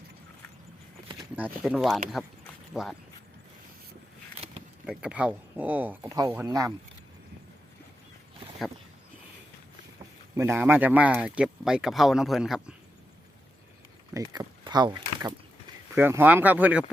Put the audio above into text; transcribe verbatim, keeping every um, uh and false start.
น่าจะเป็นหวานครับ หวาน ใบกะเพราโอ้กะเพราคนงาม ครับ เมื่อหนามาจะมาเก็บใบกะเพราน้ำเพลินครับ ใบกะเพราครับ เผือกหอมครับเพิ่นก็